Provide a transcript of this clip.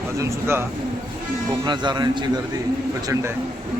अजूनसुद्धा कोकणात जाणाऱ्यांची गर्दी प्रचंड आहे.